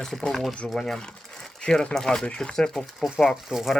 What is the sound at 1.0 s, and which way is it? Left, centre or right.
Speech, centre.